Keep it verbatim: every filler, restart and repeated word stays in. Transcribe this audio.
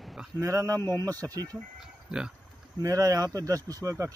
मेरा नाम मोहम्मद शफीक है। मेरा यहाँ पे दस बिस्वा का।